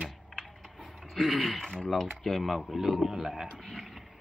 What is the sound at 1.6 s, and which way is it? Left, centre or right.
Speech, centre.